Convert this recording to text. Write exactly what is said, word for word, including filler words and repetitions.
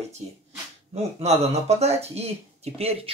Пойти. Ну, надо нападать, и теперь.